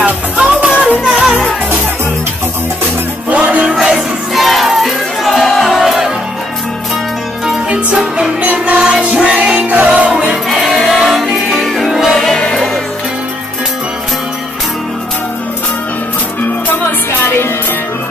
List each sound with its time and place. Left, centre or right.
0.0 s music: right
3.3 s music: right
3.7 s music: centre
7.4 s music: centre
10.6 s music: centre